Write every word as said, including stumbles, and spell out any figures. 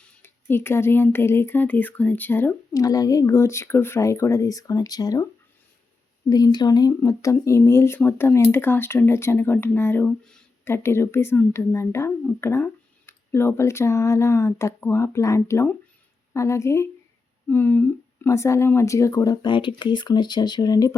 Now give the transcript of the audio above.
ఈ కర్రీ అని తెలియక తీసుకొని వచ్చారు. అలాగే గోరుచిక్కుడు ఫ్రై కూడా తీసుకొని వచ్చారు. దీంట్లోనే మొత్తం ఈ మీల్స్ మొత్తం ఎంత కాస్ట్ ఉండొచ్చు అనుకుంటున్నారు? థర్టీ రూపీస్ ఉంటుందంట. ఇక్కడ లోపల చాలా తక్కువ ప్లాంట్లో. అలాగే మసాలా మజ్జిగ కూడా ప్యాకెట్ తీసుకుని వచ్చారు చూడండి.